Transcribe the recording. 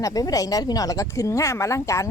น่ะเป็นไปได้จั่งใดพี่น้อง แล้วก็ขึ้นงามอลังการ